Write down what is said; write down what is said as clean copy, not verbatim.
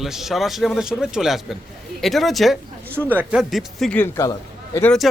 সরাসরি আমাদের শোরুমে চলে আসবেন। এটা রয়েছে সুন্দর একটা deep sea green colour. এটা রয়েছে।